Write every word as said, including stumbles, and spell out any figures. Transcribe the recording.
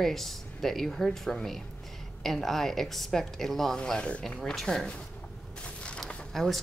Grace that you heard from me, and I expect a long letter in return. I was.